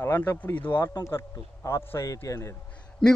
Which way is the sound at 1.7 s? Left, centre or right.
Left.